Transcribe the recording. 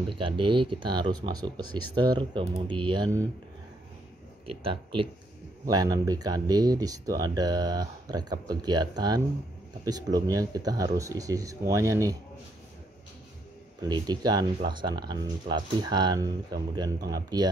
BKD, kita harus masuk ke Sister, kemudian kita klik layanan BKD. Di situ ada rekap kegiatan, tapi sebelumnya kita harus isi semuanya nih. Pendidikan, pelaksanaan pelatihan, kemudian pengabdian.